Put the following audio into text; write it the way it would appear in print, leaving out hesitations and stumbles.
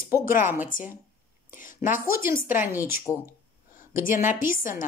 По грамоте. Находим страничку, где написано.